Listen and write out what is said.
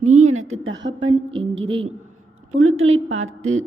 நீ எனக்கு தகப்பன் என்கிறேன். புழுக்களை பார்த்து.